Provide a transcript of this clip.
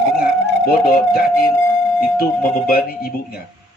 Bengak, bodoh, jahil, itu membebani ibunya.